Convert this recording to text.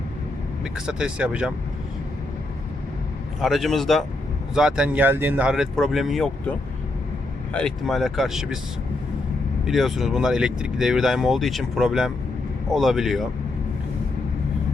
Bir kısa test yapacağım. Aracımızda zaten geldiğinde hararet problemi yoktu. Her ihtimale karşı biz, biliyorsunuz bunlar elektrikli devir daim olduğu için problem olabiliyor.